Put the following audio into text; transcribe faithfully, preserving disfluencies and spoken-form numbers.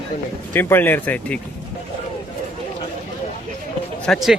पिंपळनेरचा आहे. ठीक आहे. सातशे.